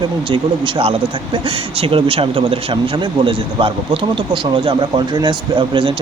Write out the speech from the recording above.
এবং যেগুলো বিষয় আলাদা থাকবে সেগুলো বিষয় আমি তোমাদের সামনে সামনে বলে যেতে পারবো। প্রথমত প্রশ্ন হলো যে আমরা কন্টিনিউয়াস প্রেজেন্ট।